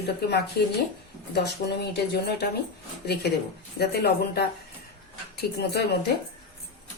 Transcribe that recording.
এটাকে মাখিয়ে নিয়ে 10-15 মিনিটের জন্য এটা আমি রেখে দেবো, যাতে লবণটা ঠিক মতো এর মধ্যে।